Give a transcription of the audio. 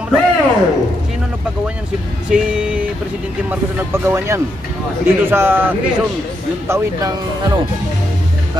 Go! Sino nagpagawa niyan? Si Presidente Marcos ang nagpagawa niyan. Dito sa Quezon, yung tawid ng ano,